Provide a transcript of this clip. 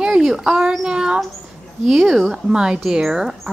Here you are now. You, my dear,